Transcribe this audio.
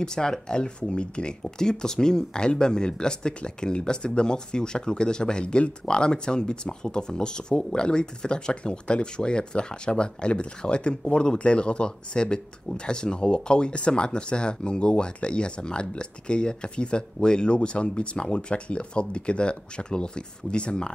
بسعر 1100 جنيه، وبتيجي بتصميم علبة من البلاستيك، لكن البلاستيك ده مطفي وشكله كده شبه الجلد، وعلامة SoundPEATS محطوطة في النص فوق. والعلبه دي بتتفتح بشكل مختلف شوية، بتفتحها شبه علبة الخواتم، وبرده بتلاقي الغطا ثابت وبتحس ان هو قوي. السماعات نفسها من جوه هتلاقيها سماعات بلاستيكيه خفيفة، واللوجو SoundPEATS معمول بشكل فضي كده وشكله لطيف. ودي سماعات.